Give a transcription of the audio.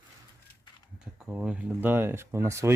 Тако виглядає. На свою.